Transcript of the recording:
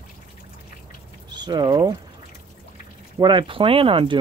So, what I plan on